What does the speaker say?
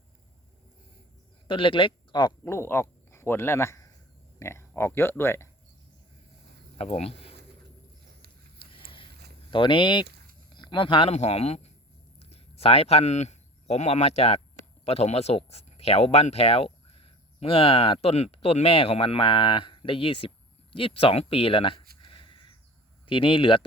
ต้นเล็กๆ ออกลูกออกผลแล้วนะ เนี่ยออกเยอะด้วย ครับผม ตัวนี้ มะพร้าวน้ำหอม สายพันธุ์ผมเอามาจากปฐมอโศกแถวบ้านแพ้ว เมื่อต้นแม่ของมันมาได้22 ปีแล้วนะ ทีนี้เหลือ